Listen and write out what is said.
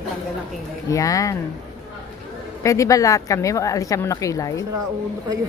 Tanggal ng kilay. Yan. Pwede ba lahat kami? Alisan mo na kilay? Sira ulo kayo.